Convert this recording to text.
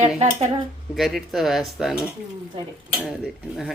ఎట్లా వేస్తారు? గరిటతో వేస్తాను. సరే. అది.